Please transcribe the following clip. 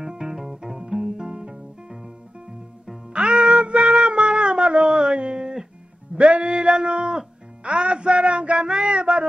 Asara mara malonyi belilano asara ngana.